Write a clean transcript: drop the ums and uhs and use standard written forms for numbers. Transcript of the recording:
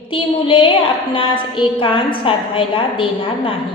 ती मुले आपणास एकांत साधायला देणार नाही.